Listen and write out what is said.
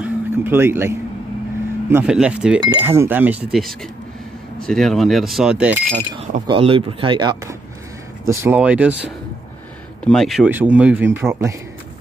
Completely. Nothing left of it, but it hasn't damaged the disc. See the other one, the other side there. So I've got to lubricate up the sliders to make sure it's all moving properly.